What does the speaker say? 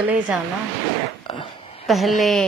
चले जाना। पहले।